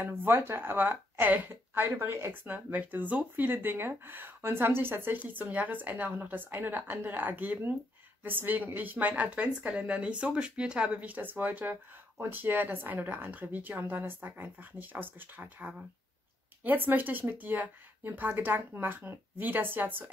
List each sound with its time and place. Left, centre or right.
0.0 s speech: right